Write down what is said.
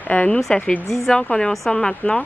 Nous, ça fait 10 ans qu'on est ensemble maintenant.